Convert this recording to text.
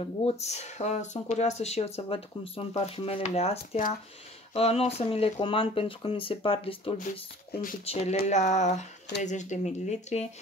Drăguț. Sunt curioasă și eu să văd cum sunt parfumelele astea. Nu o să mi le comand pentru că mi se par destul de scumpe cele la 30 de mililitri.